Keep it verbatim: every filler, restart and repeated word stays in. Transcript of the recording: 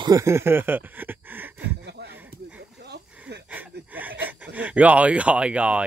Rồi rồi rồi.